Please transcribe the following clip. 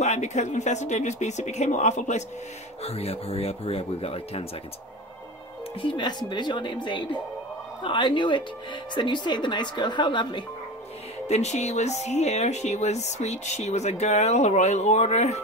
Because of infested dangerous beasts, it became an awful place. Hurry up, hurry up, hurry up. We've got like 10 seconds. She's asking, but is your name Zaid? Oh, I knew it. So then you saved the nice girl. How lovely. Then she was here. She was sweet. She was a girl, a royal order.